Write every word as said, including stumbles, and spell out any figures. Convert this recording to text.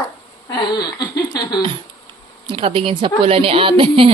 Nakatingin sa pula ni ate.